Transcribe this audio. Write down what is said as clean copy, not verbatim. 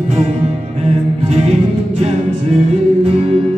And taking chances.